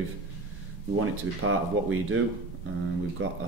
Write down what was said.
We want it to be part of what we do. We've got a